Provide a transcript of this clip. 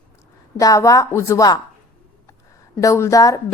डावा उजवा डौलदार.